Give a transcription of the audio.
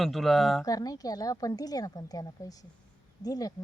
तुला. उपकार नाही केला, पण दिले ना, पण त्यांना पैसे दिले.